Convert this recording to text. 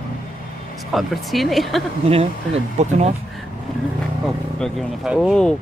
It's quite pretty, isn't it? Yeah, it's like a butter knife. Oh, burger in the patch. Oh,